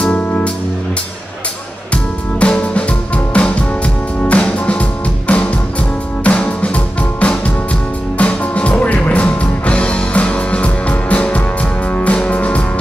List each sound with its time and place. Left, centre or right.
0.0 s music: left
2.4 s music: left